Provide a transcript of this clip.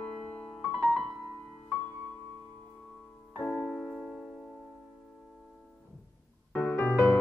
(no speech)